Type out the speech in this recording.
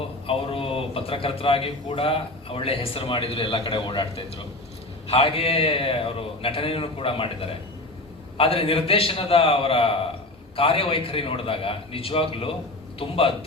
ಅವರು ಪತ್ರಕರ್ತರಾಗಿ ಕೂಡ ಒಳ್ಳೆ ಹೆಸರು ಮಾಡಿದ್ರು, ಎಲ್ಲ ಕಡೆ ಓಡಾಡ್ತಾ ಇದ್ರು. ಹಾಗೆಯೇ ಅವರು ನಟನೆಯನ್ನು ಕೂಡ ಮಾಡಿದ್ದಾರೆ. ಆದರೆ ನಿರ್ದೇಶನದ ಅವರ ಕಾರ್ಯವೈಖರಿ ನೋಡಿದಾಗ ನಿಜವಾಗ್ಲೂ ತುಂಬ.